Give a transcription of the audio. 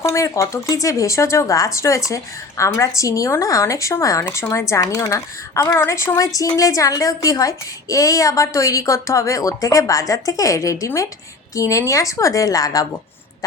রকমের কত কী যে ভেষজ গাছ রয়েছে আমরা চিনিও না অনেক সময়, অনেক সময় জানিও না। আবার অনেক সময় চিনলে জানলেও কি হয়, এই আবার তৈরি করতে হবে, ওর থেকে বাজার থেকে রেডিমেড কিনে নিয়ে আসবো, দিয়ে লাগাবো।